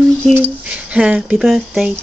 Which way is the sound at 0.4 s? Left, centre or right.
Right.